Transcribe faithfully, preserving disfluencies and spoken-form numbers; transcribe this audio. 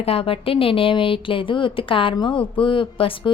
కాబట్టి నేనేం వేయట్లేదు. ఉత్తి కారము, ఉప్పు, పసుపు.